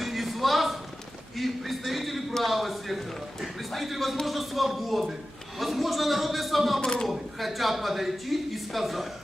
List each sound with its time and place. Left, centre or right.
0.0 s a sound: centre
1.4 s a man's voice: centre
6.8 s a man's voice: centre
7.1 s speech: centre